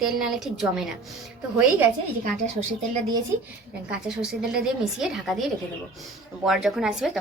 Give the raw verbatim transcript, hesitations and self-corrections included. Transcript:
তেল নাহলে ঠিক জমে না। তো হয়েই গেছে। এই যে কাঁচা সর্ষের তেলটা দিয়েছি, কাঁচা সর্ষের তেলটা দিয়ে মিশিয়ে ঢাকা দিয়ে রেখে দেবো। বর যখন আসবে।